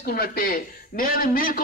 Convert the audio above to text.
నేను మీకు.